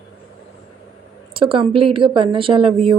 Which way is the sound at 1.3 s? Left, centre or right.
Right.